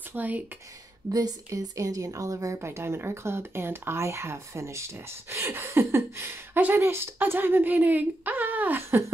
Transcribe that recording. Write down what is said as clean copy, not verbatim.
Like, this is Andy and Oliver by Diamond Art Club, and I have finished it. I finished a diamond painting! Ah!